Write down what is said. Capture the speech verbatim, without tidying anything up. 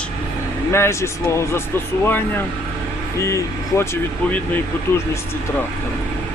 Межі свого застосування і хоче відповідної потужності трактора.